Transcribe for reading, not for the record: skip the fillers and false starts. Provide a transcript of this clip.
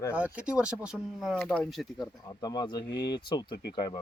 किती वर्षापासून डाळिंब शेती करताय? आता माझं हे चौथं पीक आहे बघा.